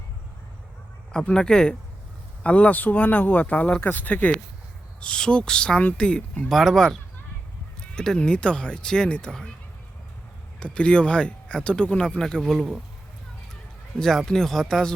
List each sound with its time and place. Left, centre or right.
1.1 s speech: centre
3.8 s speech: left
4.0 s speech: left
6.5 s speech: centre
10.6 s speech: centre
14.0 s speech: centre